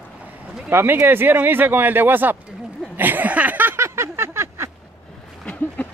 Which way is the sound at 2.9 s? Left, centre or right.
Right.